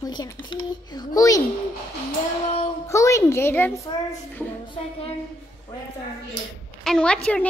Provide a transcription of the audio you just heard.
We cannot see. Who win? Yellow. Who win, Jaden? First, yellow second, red third, blue. And what's your name?